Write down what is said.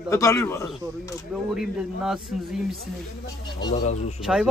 Dalıyor. Sorun yok. Bir uğrayayım dedim. Nasılsınız, iyi misiniz? Allah razı olsun. Çay.